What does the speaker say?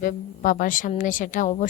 বাবার সামনে, সেটা অবশ্যই।